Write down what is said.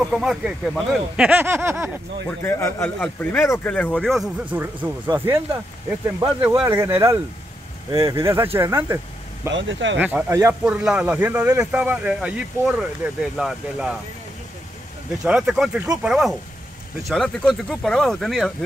Poco más que Manuel. Porque al primero que le jodió su hacienda, este embalse fue al general Fidel Sánchez Hernández. ¿A dónde estaba? Allá por la hacienda de él estaba, allí por de Chalate Country Club para abajo. De Chalate Country Club para abajo tenía.